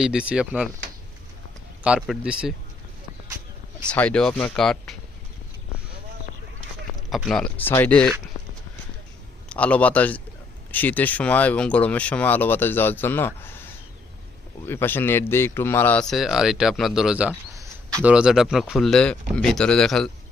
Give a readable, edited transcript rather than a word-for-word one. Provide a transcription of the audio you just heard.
দিছি আপনার কার্পেট দিছি, সাইডেও আপনার কাঠ, আপনার সাইডে আলো বাতাস, শীতের সময় এবং গরমের সময় আলো বাতাস যাওয়ার জন্য ওই পাশে নেট দিয়ে একটু মারা আছে। আর এটা আপনার দরজা, দরজাটা আপনার খুললে ভিতরে দেখা।